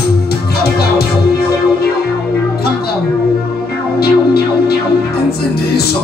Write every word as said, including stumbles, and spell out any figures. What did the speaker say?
Come down. Come down. Insindiso.